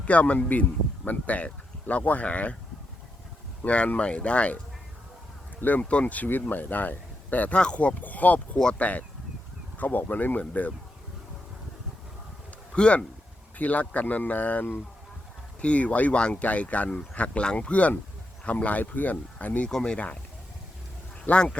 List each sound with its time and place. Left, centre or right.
0.0 s speech: left
3.6 s speech: left
7.6 s speech: left
8.0 s speech: left
12.7 s speech: left
15.6 s speech: left
19.6 s speech: centre
21.2 s speech: left